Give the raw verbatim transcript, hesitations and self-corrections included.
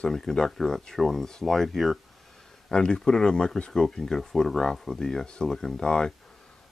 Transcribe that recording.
Semiconductor that's shown in the slide here. And if you put it in a microscope, you can get a photograph of the uh, silicon die.